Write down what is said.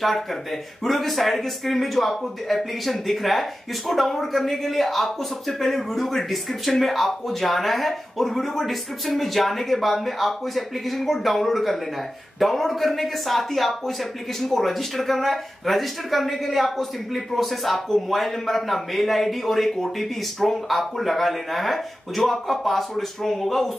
Start करते हैं। Video के साइड के स्क्रीन में जो आपको एप्लीकेशन दिख रहा है, इसको डाउनलोड करने के लिए आपको सबसे पहले वीडियो के डिस्क्रिप्शन में आपको जाना है और वीडियो को डिस्क्रिप्शन में जाने के बाद में आपको इस एप्लीकेशन को डाउनलोड कर लेना है। डाउनलोड करने के साथ ही आपको इस एप्लीकेशन को रजिस्टर करना है। रजिस्टर करने के लिए आपको सिंपली प्रोसेस, आपको मोबाइल नंबर, अपना मेल आईडी और एक ओटीपी स्ट्रॉन्ग आपको लगा लेना है। जो आपका पासवर्ड स्ट्रॉन्ग होगा।